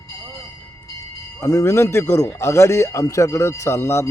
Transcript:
आम्ही विनंती करू, आघाडी आमच्याकडं चालणार.